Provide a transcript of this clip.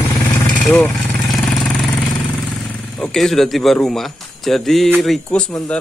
Yuk. Oke, sudah tiba rumah. Jadi Rico sementara.